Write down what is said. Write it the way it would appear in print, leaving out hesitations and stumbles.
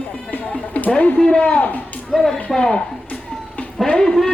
Jai Sriram. Jai Sriram.